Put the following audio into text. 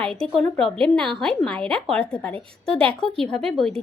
বাড়িতে কোনো প্রবলেম না হয়, মায়েরা করাতে পারে। তো দেখো কিভাবে বৈদিক।